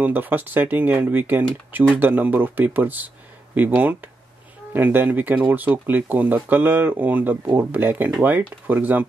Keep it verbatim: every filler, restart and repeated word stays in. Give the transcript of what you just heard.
On the first setting, and we can choose the number of papers we want, and then we can also click on the color on the or black and white. For example,